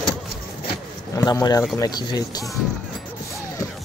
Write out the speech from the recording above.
Vamos dar uma olhada como é que veio aqui.